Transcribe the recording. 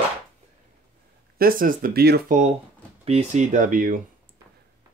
This is the beautiful BCW.